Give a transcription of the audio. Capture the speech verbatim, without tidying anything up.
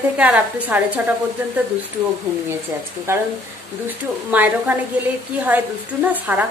থেকে আর up to সাড়ে ছটা পর্যন্ত দুষ্টুও ঘুমিয়েছে আজকে, কারণ দুষ্টু মায়ের ওখানে গেলে কি হয়, দুষ্টু না সারা।